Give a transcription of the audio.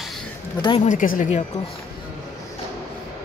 बताएं मुझे कैसे लगी आपको।